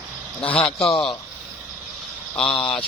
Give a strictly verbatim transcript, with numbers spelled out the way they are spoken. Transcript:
นะฮะก็ อ่า